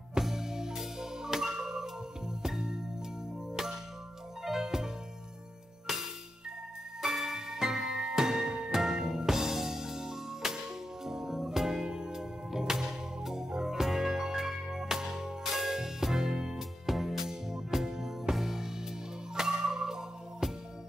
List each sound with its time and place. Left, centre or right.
0.2 s music: centre
3.5 s music: centre
12.2 s organ: centre
13.7 s music: centre
16.8 s music: centre